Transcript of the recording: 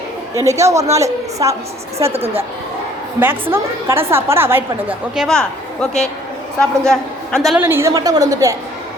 என்றைக்கோ ஒரு நாள் சேர்த்துக்குங்க. மேக்ஸிமம் கடை சாப்பாடை அவாய்ட் பண்ணுங்கள். ஓகேவா? ஓகே, சாப்பிடுங்க. அந்த அளவில் நீ இதை மட்டும் கொண்டு வந்துட்ட.